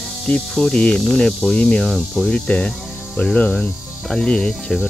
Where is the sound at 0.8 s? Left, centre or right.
Centre.